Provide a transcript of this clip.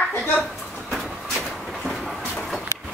Thiệt chứ.